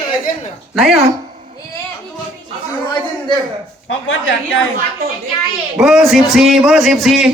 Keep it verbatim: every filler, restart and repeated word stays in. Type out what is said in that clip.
ไหนอ่ะ ของขวัญจากใจ เบอร์สิบสี่เบอร์สิบสี่.